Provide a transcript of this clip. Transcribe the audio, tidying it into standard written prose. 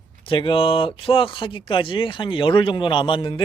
제가 수확하기까지 한 열흘 정도 남았는데.